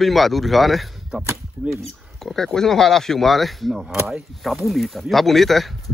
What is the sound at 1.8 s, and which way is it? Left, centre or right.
Speech, centre.